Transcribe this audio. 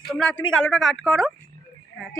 তুমি কালোটা কাট করো। হ্যাঁ।